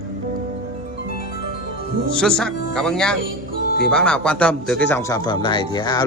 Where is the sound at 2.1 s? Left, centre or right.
Centre.